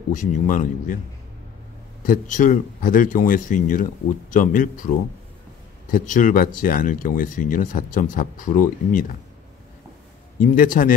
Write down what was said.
56만원이고요. 대출 받을 경우의 수익률은 5.1%, 대출 받지 않을 경우의 수익률은 4.4%입니다. 임대차.